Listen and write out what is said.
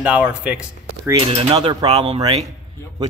Dollar fix created another problem, right? Yep.